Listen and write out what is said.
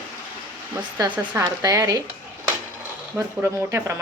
मस्त असा सार तयार आहे. भरपूर मोठ्या प्रमाणात.